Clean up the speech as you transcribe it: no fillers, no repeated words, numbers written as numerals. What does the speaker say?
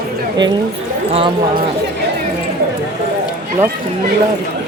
ஆமாம், எல்லாம் ஃபுல்லாக இருக்குது.